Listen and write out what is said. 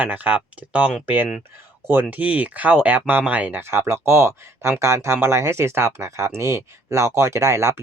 นะครับ จะต้องเป็นคนที่เข้าแอปมาใหม่นะครับ แล้วก็ทำการทำอะไรให้เสร็จสรรพนะครับ นี่เราก็จะได้รับ